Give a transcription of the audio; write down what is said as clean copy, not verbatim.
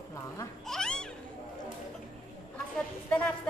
ឡងហ៎ Stand up.